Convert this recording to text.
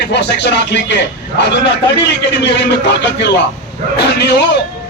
4 section ಹಾಕ್ಲಿಕ್ಕೆ, ಅದನ್ನ ತಡಿಲಿಕ್ಕೆ ನಿಮ್ಗೆ ತಾಕತ್ತಿಲ್ಲ. ನೀವು.